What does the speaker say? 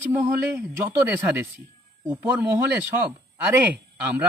মহলে যত রেশারেশি, উপর মহলে সব আরে আমরা।